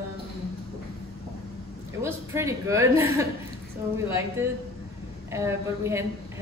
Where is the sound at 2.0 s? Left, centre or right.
Centre.